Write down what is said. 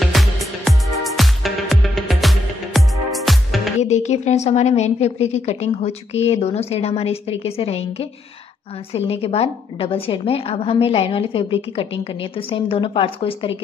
ये देखिए फ्रेंड्स, हमारे मेन फैब्रिक की कटिंग हो चुकी है। दोनों साइड हमारे इस तरीके से रहेंगे सिलने के बाद डबल शेड में। अब हमें लाइन वाले फैब्रिक की कटिंग करनी है, तो सेम दोनों पार्ट्स को इस तरीके।